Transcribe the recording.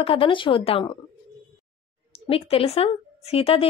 కథను చూద్దాము. మీకు తెలుసా, సీతాదేవి